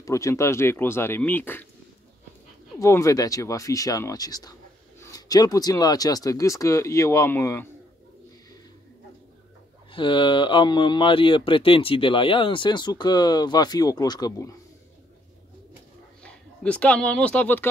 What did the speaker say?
Procentaj de eclozare mic. Vom vedea ce va fi și anul acesta. Cel puțin la această gâscă eu am mari pretenții de la ea, în sensul că va fi o cloșcă bună. Gâscanul anul ăsta văd că